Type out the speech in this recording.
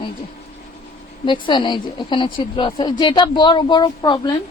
এই যে দেখছেন, এই যে এখানে ছিদ্র আছে, যেটা বড় বড় প্রবলেম।